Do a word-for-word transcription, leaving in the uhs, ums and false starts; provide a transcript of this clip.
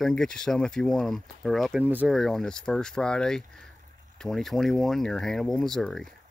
There and get you some if you want them. They're up in Missouri on this first Friday, twenty twenty-one, near Hannibal, Missouri.